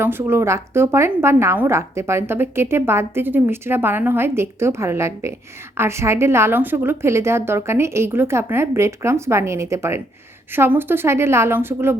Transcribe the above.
অংশগুলো রাখতেও পারেন বা নাও রাখতে পারেন, তবে কেটে বাদ দিয়ে যদি মিষ্টিটা বানানো হয় দেখতেও ভালো লাগবে। আর সাইডে লাল অংশগুলো ফেলে দেওয়ার দরকার নেই, এইগুলোকে আপনারা ব্রেড ক্রামস বানিয়ে নিতে পারেন। সমস্ত সাইডে লাল অংশগুলো।